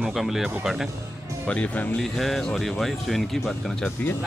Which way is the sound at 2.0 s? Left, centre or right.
Centre.